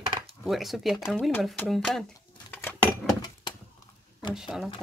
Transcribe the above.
Wuu cusub yahay kan, weli mala furin, fahanti? Maasha Allah.